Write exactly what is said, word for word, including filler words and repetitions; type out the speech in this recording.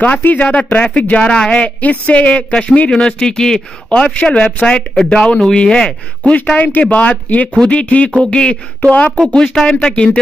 काफ़ी ज़्यादा ट्रैफिक जा रहा है, इससे ये कश्मीर यूनिवर्सिटी की official website down हुई है। कुछ टाइम के बाद ये खुद ही ठीक होगी, तो आपको कुछ टाइम तक इंतजार।